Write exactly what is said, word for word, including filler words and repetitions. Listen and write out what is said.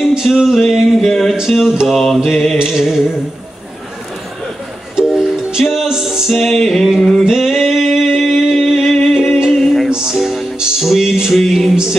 To linger till dawn, dear. Just saying this, sweet dreams.